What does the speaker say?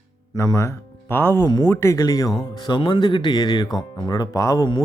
நம்ம பாவ மூட்டைகளையும் சுமந்துக்கிட்டு ஏறி இருக்கோம். நம்மளோட பாவ.